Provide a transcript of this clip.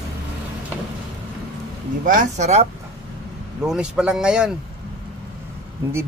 Di ba? Sarap. Lunes pa lang ngayon. Hindi.